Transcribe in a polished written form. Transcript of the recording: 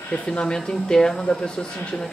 Refinamento interno da pessoa sentindo.